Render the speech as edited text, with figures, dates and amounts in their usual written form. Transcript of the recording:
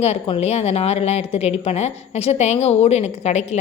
இருக்கும் இல்லையா, அந்த நாரெல்லாம் எடுத்து ரெடி பண்ணேன். ஆக்சுவலாக தேங்காய் ஓடு எனக்கு கிடைக்கல.